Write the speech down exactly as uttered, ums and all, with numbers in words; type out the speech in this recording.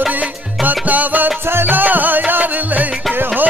बतावा छैला यार लेके हो।